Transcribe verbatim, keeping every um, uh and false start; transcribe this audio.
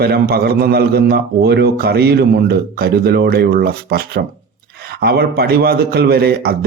പകർന്നു നൽകുന്ന ഓരോ കറിയിലുമുണ്ട് കരുതലോടെയുള്ള സ്പർശം. അവൾ പടിവാതുക്കൽ വരെ.